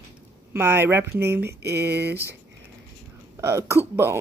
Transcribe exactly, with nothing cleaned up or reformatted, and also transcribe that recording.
My rapper name is uh, Coop Bone.